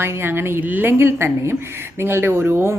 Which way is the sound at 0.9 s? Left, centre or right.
Right.